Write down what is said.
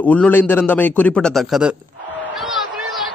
உள்நுழைந்திருந்தமை குறிப்பிடத்தக்கது.